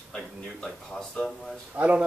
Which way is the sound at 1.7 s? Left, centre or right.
Right.